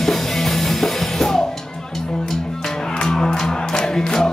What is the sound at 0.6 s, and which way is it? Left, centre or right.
Music, centre.